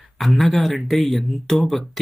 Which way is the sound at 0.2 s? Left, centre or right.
Centre.